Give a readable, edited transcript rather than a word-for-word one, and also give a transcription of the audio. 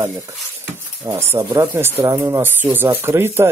С обратной стороны у нас все закрыто.